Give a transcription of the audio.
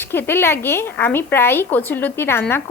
খেতে লাগে। আমি প্রায়ই কচুরলতি রান্না।